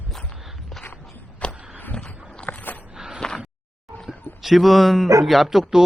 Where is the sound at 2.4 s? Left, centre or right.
Left.